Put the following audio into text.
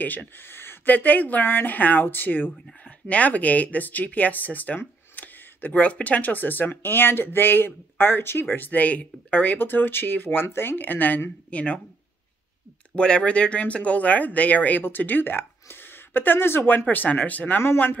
That they learn how to navigate this GPS system, the growth potential system, and they are achievers. They are able to achieve one thing and then, you know, whatever their dreams and goals are, they are able to do that. But then there's the one percenters, and I'm a one